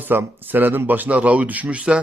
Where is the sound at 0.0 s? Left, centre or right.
Right.